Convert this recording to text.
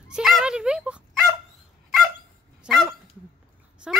Say hi to the people. Some.